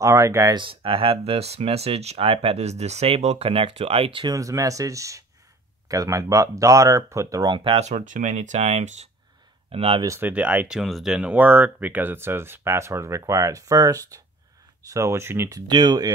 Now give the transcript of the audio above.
Alright guys, I had this message, iPad is disabled, connect to iTunes message, because my daughter put the wrong password too many times. And obviously the iTunes didn't work because it says password required first. So what you need to do